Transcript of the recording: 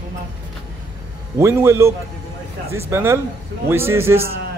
When we look this panel, we see this.